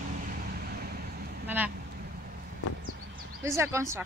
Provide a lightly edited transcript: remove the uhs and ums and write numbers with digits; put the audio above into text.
Mana? This is a construction.